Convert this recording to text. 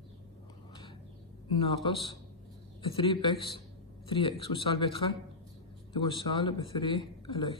ناقص 3 ب x، 3 x والسالب يدخل، نقول سالب 3 ال.